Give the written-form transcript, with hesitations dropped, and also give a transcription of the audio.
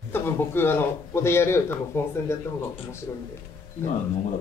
多分僕、ここでやるより多分本戦でやった方が面白いんで。今のままだ。